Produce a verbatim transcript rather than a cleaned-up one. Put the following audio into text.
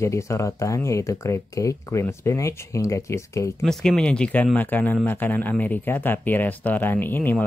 Jadi sorotan yaitu crepe cake, cream spinach, hingga cheesecake. Meski menyajikan makanan-makanan Amerika, tapi restoran ini.